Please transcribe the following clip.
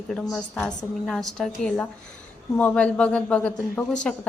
इकडं मस्त असं मी नाश्ता केला मोबाईल बघत बघत. आणि बघू शकता.